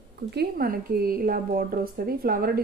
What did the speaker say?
కి మనకి ఇలా బార్డర్ వస్తుంది. ఫ్లవర్.